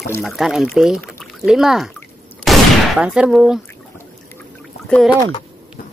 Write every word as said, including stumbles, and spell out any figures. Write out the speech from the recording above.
Tembakan M P lima. Panzer Bu. Keren.